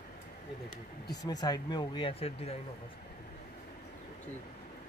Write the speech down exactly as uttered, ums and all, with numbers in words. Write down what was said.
ये देखिए, इसमें साइड में हो गई, ऐसे डिजाइन होगा। ठीक।